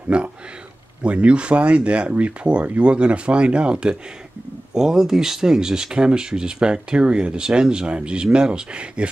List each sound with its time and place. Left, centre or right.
0.1 s speech: centre